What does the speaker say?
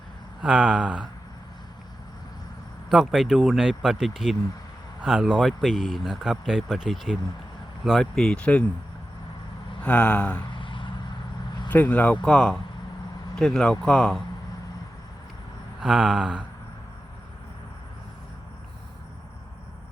ต้องไปดูในปฏิทิน100 ปีนะครับในปฏิทิน100 ปีซึ่งเราก็